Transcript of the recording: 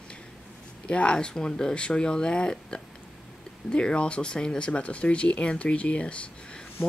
Yeah, I just wanted to show y'all that. They're also saying this about the 3G and 3GS.